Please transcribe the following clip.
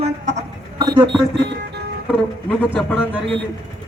అని చెప్పేసి మీకు చెప్పడం జరిగింది.